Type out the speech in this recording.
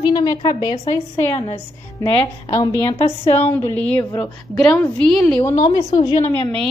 Vir na minha cabeça as cenas, né? A ambientação do livro, Granville, o nome surgiu na minha mente.